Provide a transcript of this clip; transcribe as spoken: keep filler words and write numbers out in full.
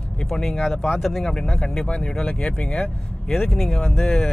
இப்போ நீங்கள் அதை பார்த்துருந்தீங்க அப்படின்னா கண்டிப்பாக இந்த வீடியோவில் கேட்பீங்க, எதுக்கு நீங்கள் வந்து.